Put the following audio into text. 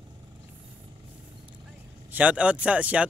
Shout out.